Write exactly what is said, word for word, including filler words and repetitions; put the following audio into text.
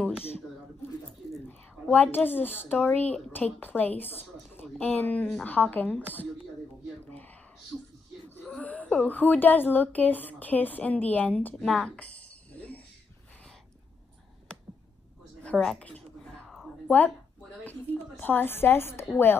What does the story take place? In Hawkins. Who does Lucas kiss in the end? Max. Correct. What possessed Will?